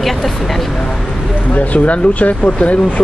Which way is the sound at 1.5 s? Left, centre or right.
Left.